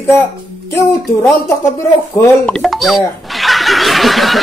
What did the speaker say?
Kak, ki kudu rontok tapi rogol. Ya.